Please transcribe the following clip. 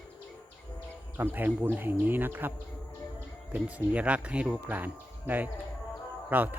กำแพงบุญแห่งนี้นะครับ เป็นสัญลักษณ์ให้ลูกหลานได้ เล่า